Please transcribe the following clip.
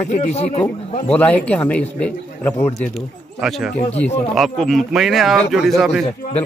के डीसी को बोला है कि हमें इसमें रिपोर्ट दे दो। अच्छा। जी सर। तो आपको मुतमईन है आप जो डीसी साहब ने? बिल्कुल।